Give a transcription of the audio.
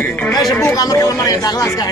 Meesha buuqa marka la maraya daaqadaha iska.